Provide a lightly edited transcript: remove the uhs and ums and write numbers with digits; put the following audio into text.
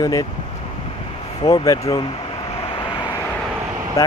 Unit, 4 bedroom.